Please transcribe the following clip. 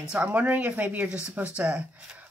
So I'm wondering if maybe you're just supposed to